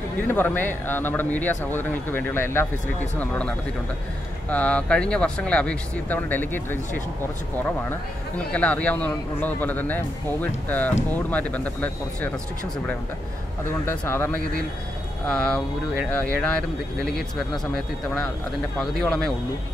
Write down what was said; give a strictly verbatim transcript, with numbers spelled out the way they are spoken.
ഇതിന് പുറമെ ആ, നമ്മുടെ മീഡിയ സഹോദരങ്ങൾക്ക് വേണ്ടിയുള്ള എല്ലാ ഫെസിലിറ്റീസും നമ്മളിവിടെ നടത്തിയിട്ടുണ്ട്. ആ, കഴിഞ്ഞ വർഷങ്ങളെ അപേക്ഷിച്ച് ഇത്തവണ ഡെലിഗേറ്റ് രജിസ്ട്രേഷൻ കുറച്ച് കുറവാണ്. നിങ്ങൾക്കെല്ലാം അറിയാവുന്നതുപോലെ തന്നെ കോവിഡ് ആ, കോവിഡുമായിട്ട് ബന്ധപ്പെട്ട കുറച്ച് റെസ്ട്രിക്ഷൻസ് ഇവിടെയുണ്ട്. അതുകൊണ്ട് സാധാരണഗതിയിൽ ആ, ഒരു ഏ- ഏഴായിരം ഡെലിഗേറ്റ്സ് വരുന്ന സമയത്ത് ഇത്തവണ അതിന്റെ പകുതിയോളമേ ഉള്ളൂ.